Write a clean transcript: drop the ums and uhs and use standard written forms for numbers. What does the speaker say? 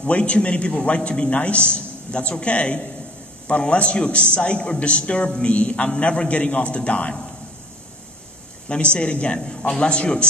Way too many people write to be nice. That's okay. But unless you excite or disturb me, I'm never getting off the dime. Let me say it again. Unless you